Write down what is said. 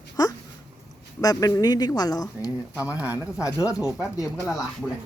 ฮะ แบบนี้ดีกว่าเหรอ อย่างนี้ทำอาหารแล้วก็ใส่เถอะโถแป๊บเดียวมันก็ละลายหมดเลย